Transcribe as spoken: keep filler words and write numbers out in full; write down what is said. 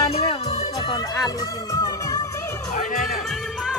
पकाउनु आलु।